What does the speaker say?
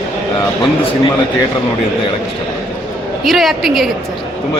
ಬಂದು ಸಿನಿಮಾನ ಥಿಯೇಟ್ರಲ್ಲಿ ನೋಡಿ ಅಂತ ಹೇಳಕ್ಕೆ ಇಷ್ಟಪಡ್ತೀನಿ. ಹೀರೋ ಆ್ಯಕ್ಟಿಂಗ್ ಹೇಗಿತ್ತು ಸರ್? ತುಂಬ.